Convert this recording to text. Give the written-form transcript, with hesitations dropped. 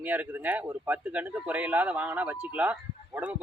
இருக்குதுங்க. ஒரு 10 கண்ணுக்கு குறையில்லாத வாங்கினா வச்சுக்கலாம். உடம்பு.